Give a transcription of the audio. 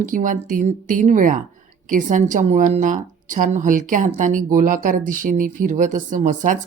किंवा तीन तीन वेळा केसांच्या मुळांना छान हलक्या हाताने गोलाकार दिशेने फिरवत असं मसाज.